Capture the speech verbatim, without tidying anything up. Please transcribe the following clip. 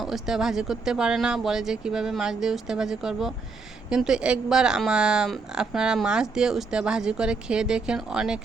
উস্তা ভাজি করতে পারে না, বলে যে কিভাবে মাছ দিয়ে উস্তা ভাজি করব। কিন্তু একবার আমার আপনারা মাছ দিয়ে উস্তা ভাজি করে খেয়ে দেখেন, অনেক।